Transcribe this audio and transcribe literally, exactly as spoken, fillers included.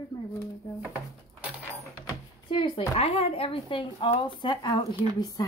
Where'd my ruler go? Seriously, I had everything all set out here beside.